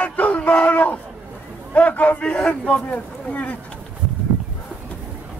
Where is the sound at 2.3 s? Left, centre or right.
Centre.